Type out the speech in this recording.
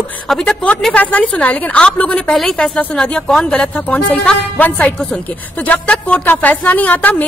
अभी तक कोर्ट ने फैसला नहीं सुना है, लेकिन आप लोगों ने पहले ही फैसला सुना दिया कौन गलत था कौन सही था, वन साइड को सुन के। तो जब तक कोर्ट का फैसला नहीं आता।